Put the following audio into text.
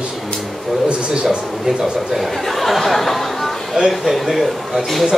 息24小时，明天早上再来。OK，那个啊，今天上。